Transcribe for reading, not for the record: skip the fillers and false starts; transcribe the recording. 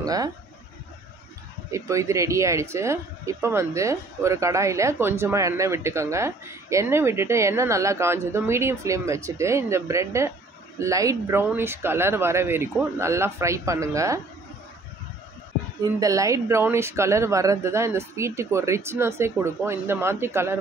இப்போ இது ரெடி ஆயிடுச்சு. இப்போ வந்து ஒரு கடாயில் கொஞ்சமாக எண்ணெய் விட்டுக்கோங்க. எண்ணெய் விட்டுட்டு எண்ணெய் நல்லா காஞ்சதும் மீடியம் ஃப்ளேம் வச்சுட்டு இந்த ப்ரெட்டை light brownish colour வர வரைக்கும் நல்லா ஃப்ரை பண்ணுங்கள். இந்த light brownish colour வர்றது தான் இந்த ஸ்வீட்டுக்கு ஒரு ரிச்னஸே கொடுக்கும். இந்த மாதிரி கலர்.